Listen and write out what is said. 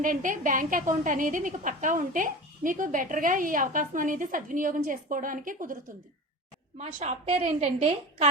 ఏంటంటే bank account అనేది మీకు పక్కా ఉంటే మీకు బెటర్గా ఈ అవకాశం అనేది సద్వినియోగం చేసుకోవడానికి కుదురుతుంది. మా షాప్ పేరు ఏంటంటే.